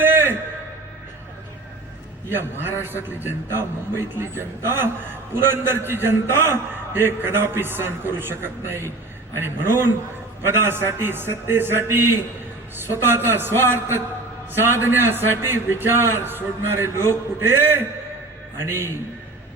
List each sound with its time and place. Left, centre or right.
0.0 s music: right
2.3 s a man's voice: right
14.6 s a man's voice: right